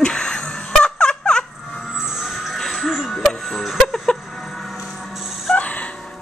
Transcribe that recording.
Go for it.